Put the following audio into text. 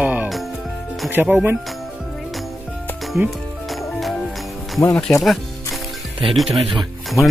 Anak siapa, Uman? Hmm? Uman anak siapa? Teh Edu cenah sama. Uman.